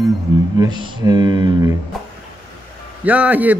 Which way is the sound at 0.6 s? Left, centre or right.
Centre.